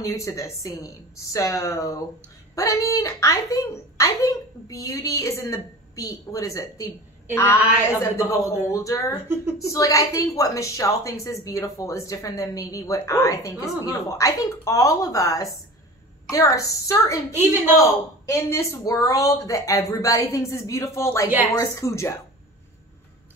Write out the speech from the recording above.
New to this scene. So, but I mean, I think beauty is in the what is it? The eyes of the beholder. So like, I think what Michelle thinks is beautiful is different than maybe what I think is beautiful. I think all of us, there are certain people in this world that everybody thinks is beautiful, like Boris Kodjoe.